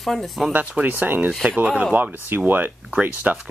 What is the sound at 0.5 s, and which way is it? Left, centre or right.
Speech, right.